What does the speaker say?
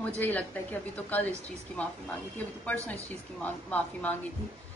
मुझे ये लगता है कि अभी तो कल इस चीज़ की माफ़ी मांगी थी, अभी तो परसों इस चीज़ की माफ़ी मांगी थी।